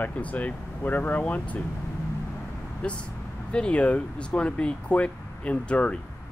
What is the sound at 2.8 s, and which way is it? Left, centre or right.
Speech, centre.